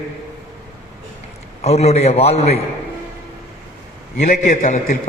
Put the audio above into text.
அவர்களுடைய வாழ்வை இலக்கிய தளத்தில்.